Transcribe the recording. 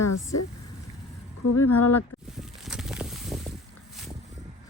আছে, খুবই ভালো লাগতো।